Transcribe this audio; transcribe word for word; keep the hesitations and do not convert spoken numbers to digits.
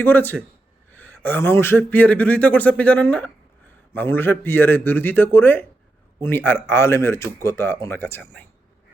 করেছে? মামুনুল সাহেব পিয়ারের বিরোধিতা করছে, আপনি জানেন না? মামুনুল সাহেব পিয়ারের বিরোধিতা করে উনি আর আলেমের যোগ্যতা ওনার কাছে আর নাই।